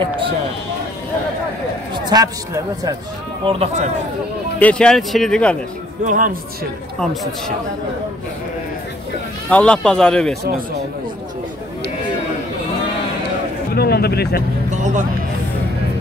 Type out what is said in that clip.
70-ə. Çəpişlər də çəpiş. Ordaq çəpiş. Erkəyi dişilidir qardaş. Yox, hamısı dişidir. Hamısı dişidir. Allah bazarı versin qardaş. Bunu olanda bilirsən.